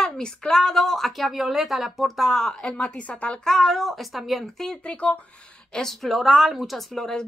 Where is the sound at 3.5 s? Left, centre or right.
Centre.